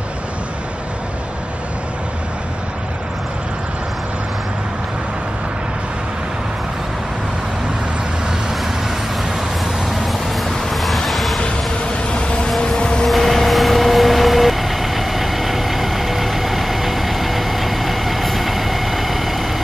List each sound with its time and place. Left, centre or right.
9.8 s vehicle: centre
10.7 s a sound: centre
12.4 s vehicle: centre
12.7 s vehicle: left
13.0 s vehicle: centre